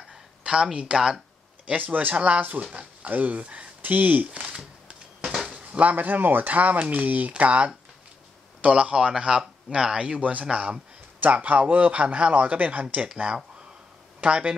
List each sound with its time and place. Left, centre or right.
0.4 s a sound: centre
0.7 s speech: centre
1.7 s speech: right
4.3 s a sound: right
5.5 s a man's voice: right
12.9 s speech: right